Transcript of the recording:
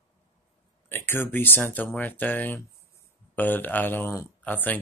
It could be Santa Muerte, but I think.